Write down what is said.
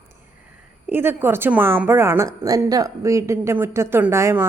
ഇത് കുറച്ച് മാമ്പഴമാണ്. എന്റെ വീടിന്റെ മുറ്റത്തുണ്ടായ.